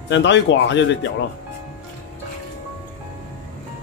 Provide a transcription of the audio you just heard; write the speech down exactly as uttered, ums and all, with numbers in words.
这样刀一刮，它就掉了。